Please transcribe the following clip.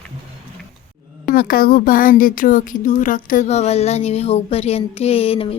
ನಮ್ಮ ಅಕ್ಕಾಗೂ ಬಾ ಅಂದಿದ್ರು, ಆಕಿ ದೂರ ಆಗ್ತದ ಬಾವಲ್ಲ, ನೀವೇ ಹೋಗಿ ಬರ್ರಿ ಅಂತೇಳಿ ನಮಗೆ.